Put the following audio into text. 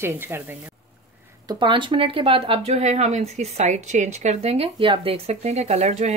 Change कर देंगे। तो 5 मिनट के बाद अब जो है हम इसकी साइड चेंज कर देंगे। ये आप देख सकते हैं कि कलर जो है।